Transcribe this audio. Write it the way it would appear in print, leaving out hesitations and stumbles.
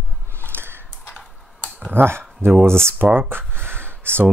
There was a spark. So